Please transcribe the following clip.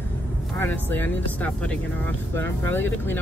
Honestly, I need to stop putting it off, but I'm probably gonna clean up.